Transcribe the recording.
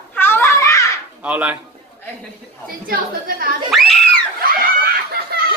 好了啦。好，来。尖叫声在哪里？